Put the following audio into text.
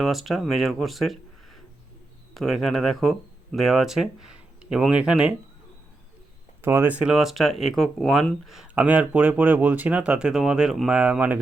সিলেবাসটা মেজর কোর্সের। তো এখানে দেখো দেওয়া আছে এবং এখানে তোমাদের সিলেবাসটা একক 1, আমি আর পড়ে পড়ে বলছি না, তাতে তোমাদের মানে।